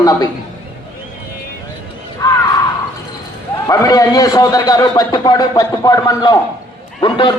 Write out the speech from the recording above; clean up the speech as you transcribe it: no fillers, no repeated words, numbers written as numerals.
ఉన్నవి. పమిడి అంజయ్య సోదరి గారు, పత్తిపాడు మండలం, గుంటూరు.